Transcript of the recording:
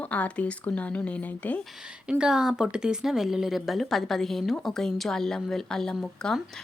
6 తీసుకున్నాను నేనైతే. ఇంకా పొట్టు తీసిన వెల్లుల్లి రెబ్బలు 10-15, 1 ఇంచు అల్లం ముక్క.